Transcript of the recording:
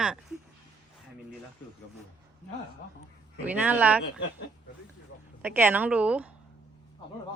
Här min lilla surfgubbe. อุ้ยน่ารัก แต่แก่น้องรู้